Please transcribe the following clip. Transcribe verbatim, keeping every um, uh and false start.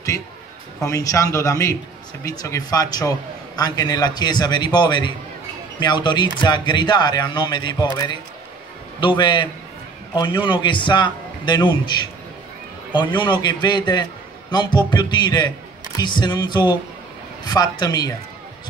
Cominciando da me, servizio che faccio anche nella Chiesa per i poveri, mi autorizza a gridare a nome dei poveri, dove ognuno che sa denunci, ognuno che vede non può più dire chi se non so fatta mia.